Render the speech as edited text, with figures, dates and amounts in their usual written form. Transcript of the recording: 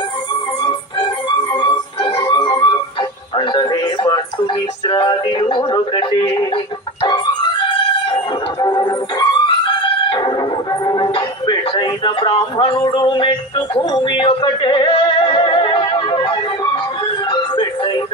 అండనే పట్టు మిశ్రాదియునొకటే. పెట్టైన బ్రాహ్మణుడు మెట్టు భూమి ఒకటే. పెట్టైన.